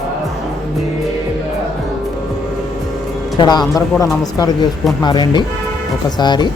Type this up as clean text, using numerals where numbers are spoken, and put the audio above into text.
ఇక్కడ అందరు కూడా నమస్కారం చేసుకుంటున్నారండి ఒకసారి.